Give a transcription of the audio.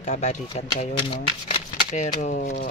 Kabalikan kayo, no? Pero,